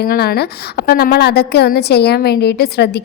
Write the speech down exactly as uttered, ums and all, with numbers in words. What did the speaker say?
കാര്യങ്ങളാണ്. അപ്പം നമ്മൾ അതൊക്കെ ഒന്ന് ചെയ്യാൻ വേണ്ടിയിട്ട് ശ്രദ്ധിക്കുക.